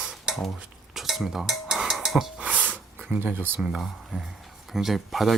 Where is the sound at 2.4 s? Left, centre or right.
Centre.